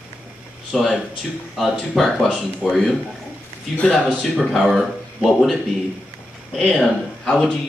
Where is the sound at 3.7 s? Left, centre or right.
Centre.